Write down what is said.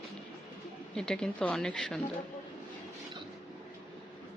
এটা কিন্তু অনেক সুন্দর।